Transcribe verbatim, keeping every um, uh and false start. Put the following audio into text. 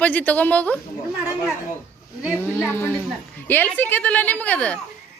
ಅಪ್ಪಾಜಿ ತಗೊಂಬೋಗು. ಎಲ್ಲಿ ಸಿಕ್ಕೈತಲ್ಲ ನಿಮ್ಗದು?